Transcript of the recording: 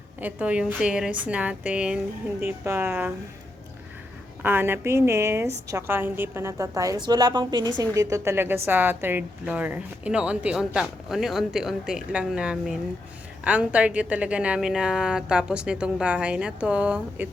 Ito yung terrace natin, hindi pa napinis, tsaka hindi pa natatiles. Wala pang finishing dito talaga sa third floor. Inuunti-unti, unti-unti lang namin. Ang target talaga namin na tapos nitong bahay na to, ito.